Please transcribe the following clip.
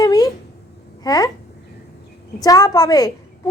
আমি? হ্যাঁ, যা পাবে।